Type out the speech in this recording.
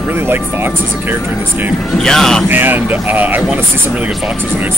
Really like Fox as a character in this game. Yeah. And I want to see some really good Foxes in our